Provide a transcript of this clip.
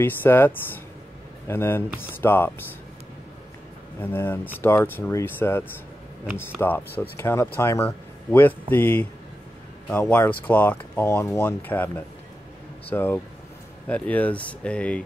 Resets and then stops, and then starts and resets and stops. So it's a CountUp timer with the wireless clock all on one cabinet. So that is a